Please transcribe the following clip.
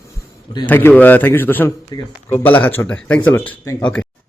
ওটাই। Thank you, thank you Sudarshan. ঠিক আছে। খুব ভালা কাজ করতে। Thanks a lot. Thank you. Okay.